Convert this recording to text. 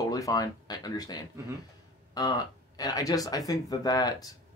Totally fine. I understand. Mm-hmm. And I think that